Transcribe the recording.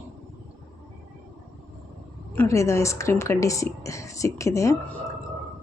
ನೋಡಿರಿ, ಇದು ice cream ಕಡ್ಡಿ ಸಿಕ್ಕಿದೆ.